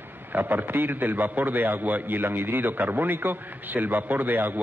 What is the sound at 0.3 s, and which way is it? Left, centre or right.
A man's voice, right.